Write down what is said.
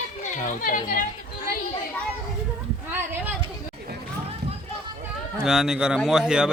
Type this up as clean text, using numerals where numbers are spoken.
જાની કરે મોહી. હવે.